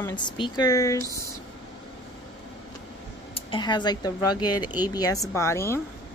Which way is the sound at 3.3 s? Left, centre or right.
Left.